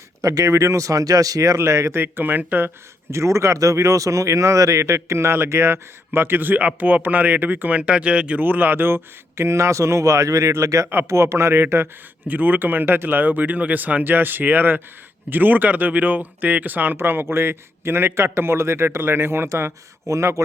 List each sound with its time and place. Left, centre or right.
0.2 s speech: right
1.5 s speech: right
2.0 s speech: right
3.1 s speech: right; by 8.4 s centre
8.4 s speech: right
9.4 s speech: right
11.1 s speech: right
12.3 s speech: right